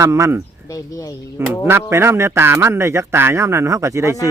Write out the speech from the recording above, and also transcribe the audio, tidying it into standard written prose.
มัน ได้เรื่อยอยู่ นับไปนำเนี่ย ตามันได้จักตายามนั้นเฮาก็สิได้ซื้